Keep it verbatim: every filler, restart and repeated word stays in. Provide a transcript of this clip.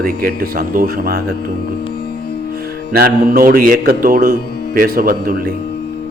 கேட்டு சந்தோஷமாக தூங்கு. நான் முன்னோடு ஏக்கத்தோடு பேச வந்துள்ளேன்.